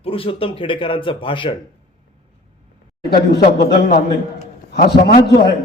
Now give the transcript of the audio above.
पुरुषोत्तम खेडेकरांचं भाषण. एका दिवसात बदलणार नाही. हा समाज जो आहे.